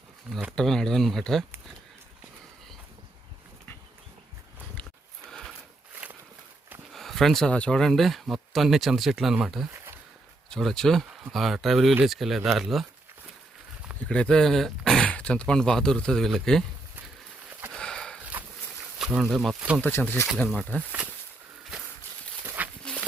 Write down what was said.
దట్టమైన అడవి అనమాట. ఫ్రెండ్స్ చూడండి, మొత్తం అన్ని చింత చెట్లు అనమాట. చూడొచ్చు ఆ ట్రైబల్ విలేజ్కి వెళ్ళే దారిలో. ఇక్కడైతే చింతపండు బాగా దొరుకుతుంది వీళ్ళకి. చూడండి, మొత్తం అంతా చింత చెట్లు అనమాట.